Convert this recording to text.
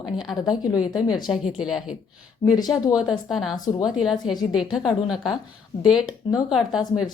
आणि अर्धा किलो इथं मिरच्या घेतलेल्या आहेत. मिरच्या धुवत असताना सुरुवातीलाच ह्याची देठं काढू नका. देठ न काढताच मिरच्या.